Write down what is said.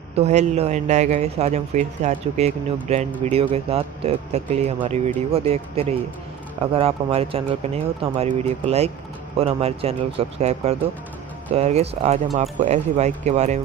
तो hello and hi guys, आज हम फिर से आ चुके हैं एक new brand video के साथ। तो अब तक के लिए हमारी वीडियो को देखते रहिए। अगर आप हमारे चैनल पर नए हो तो हमारी वीडियो को लाइक और हमारे चैनल को सब्सक्राइब कर दो। तो यार गाइस, आज हम आपको ऐसी बाइक के बारे में।